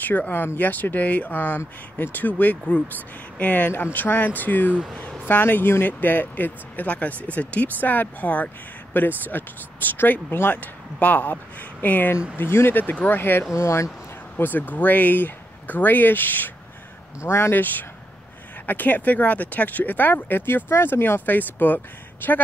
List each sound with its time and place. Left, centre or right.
0.0 s speech: left
13.6 s speech: left
14.4 s speech: left
17.2 s speech: left
18.7 s speech: left